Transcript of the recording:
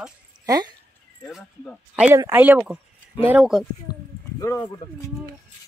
അതിലെ പൊക്കോ, നേരെ പൊക്കോ.